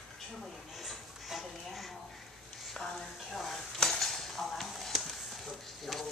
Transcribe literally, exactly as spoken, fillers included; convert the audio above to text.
Truly amazing that an animal on their kill would allow that.